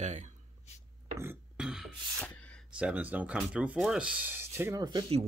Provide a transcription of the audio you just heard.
Okay. Sevens don't come through for us. Ticket number 51.